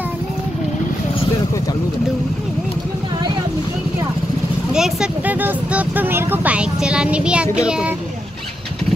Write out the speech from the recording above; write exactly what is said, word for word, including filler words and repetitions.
देख सकते हैं दोस्तों, तो मेरे को बाइक चलानी भी आती है।